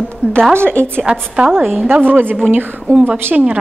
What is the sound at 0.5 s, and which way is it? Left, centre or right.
Speech, right.